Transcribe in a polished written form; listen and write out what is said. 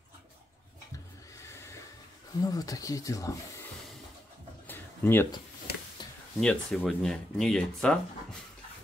Ну, вот такие дела. Нет. Нет сегодня ни яйца.